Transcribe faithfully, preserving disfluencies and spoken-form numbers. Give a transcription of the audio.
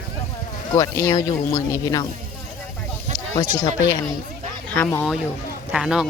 กวดแอวอยู่มื้อนี้พี่น้อง ว่าสิเข้าไปอันหาหมออยู่ถ้าน้อง